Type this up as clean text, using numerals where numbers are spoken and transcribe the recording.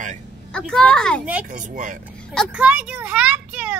Because. Because what? Because you have to.